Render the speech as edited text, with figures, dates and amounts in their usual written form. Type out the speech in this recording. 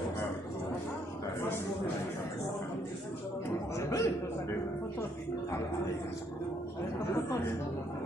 Może być. Ale.